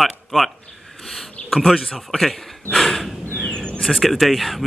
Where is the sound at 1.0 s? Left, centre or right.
Centre.